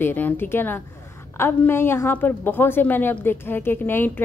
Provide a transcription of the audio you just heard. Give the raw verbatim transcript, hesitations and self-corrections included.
दे रहे हैं, ठीक है ना। अब मैं यहाँ पर बहुत से मैंने अब देखा है कि एक नई।